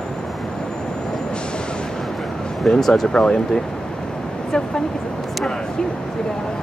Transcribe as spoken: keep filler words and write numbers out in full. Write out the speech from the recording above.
The insides are probably empty. It's so funny because it looks kind of cute, you know.